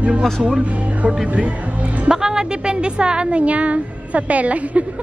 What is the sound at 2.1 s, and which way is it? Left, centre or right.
A woman's voice, centre.